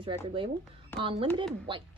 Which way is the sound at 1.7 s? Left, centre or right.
Centre.